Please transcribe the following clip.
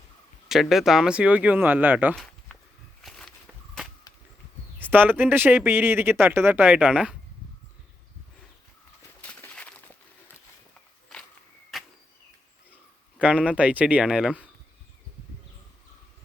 Shed താമസയോഗ്യമൊന്നും അല്ല കേട്ടോ. സ്ഥലത്തിന്റെ ഷേപ്പ് ഈ രീതിക്ക് തട്ടുതട്ടായിട്ടാണ്. കാണുന്ന തൈച്ചെടിയാണ് ഏലം.